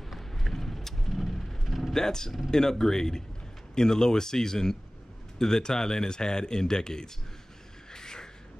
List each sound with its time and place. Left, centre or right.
0.3 s vehicle: centre
2.5 s speech: centre
7.9 s a sound: centre